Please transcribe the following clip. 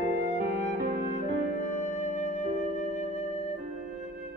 (no speech)